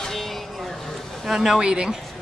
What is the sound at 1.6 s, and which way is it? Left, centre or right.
Speech, centre.